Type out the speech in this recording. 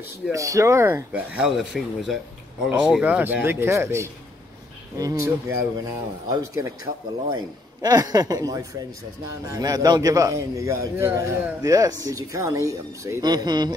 Yeah. Sure. But how the thing was, honestly, it was Oh gosh, big about this catch. big. It took me over an hour. I was going to cut the line. But my friend says, no, no, No, don't give up. In, you got to give it up. Yes. Because you can't eat them, see?